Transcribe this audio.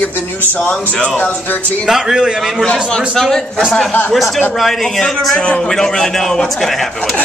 Of the new songs in 2013? Not really. I mean, we're still writing it, so we don't really know what's going to happen with it.